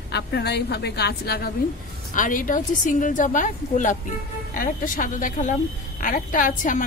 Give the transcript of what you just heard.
আপনারা এইভাবে গাছ লাগাবেন। আর এটা হচ্ছে সিঙ্গেল জবা গোলাপি, আর একটা সাদা দেখালাম, আর একটা আছে আমার।